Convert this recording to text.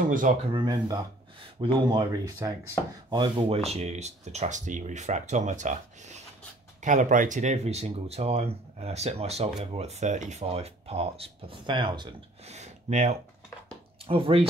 Long as I can remember, with all my reef tanks, I've always used the trusty refractometer. Calibrated every single time, and I set my salt level at 35 parts per thousand. Now, I've